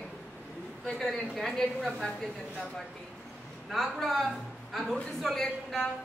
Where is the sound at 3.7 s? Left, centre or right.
Centre.